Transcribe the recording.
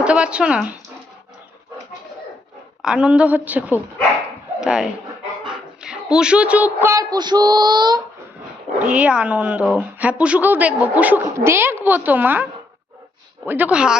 হতে পারছো না, আনন্দ হচ্ছে খুব। তাই পুষু চুপ কর পুষু, ওরে আনন্দ। হ্যাঁ পুষুকেও দেখবো, পুষু দেখবো তো মা। ওই দেখো।